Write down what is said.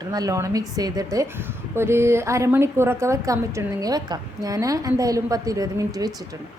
നല്ലോണം മിക്സ് ചെയ്തിട്ട് ഒരു അരമണിക്കൂറൊക്കെ വെക്കാൻ പറ്റുന്നെങ്കിൽ വെക്കാം. ഞാൻ എന്തായാലും 10-20 മിനിറ്റ് വെച്ചിട്ടുണ്ട്.